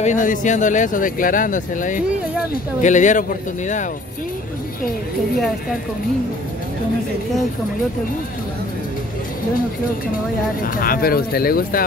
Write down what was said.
Vino diciéndole eso, declarándosela ahí. Sí, allá me estaba Que le diera oportunidad. Sí, pues sí, que quería estar conmigo, que no sé qué, y como yo te gusto, yo no creo que me vayas a rechazar. Ah, pero a usted le gustaba.